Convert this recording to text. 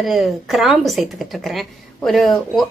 கிராம்பு சேர்த்துக்கிட்டு இருக்கிறேன். ஒரு